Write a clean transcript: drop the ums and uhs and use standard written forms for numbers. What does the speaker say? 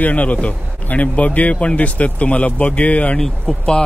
येणार होतो. आणि बगे पण दिसतात तुम्हाला, बगे आणि कुप्पा.